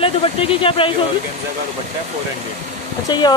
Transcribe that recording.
दुपट्टे की क्या प्राइस होगी? ऑर्गेन्जा का दुपट्टा है 400। अच्छा, ये।